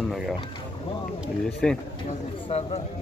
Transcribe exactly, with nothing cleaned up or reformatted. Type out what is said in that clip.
Мега. Дидестен?